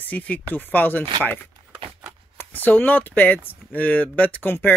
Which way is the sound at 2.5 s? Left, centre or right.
Left.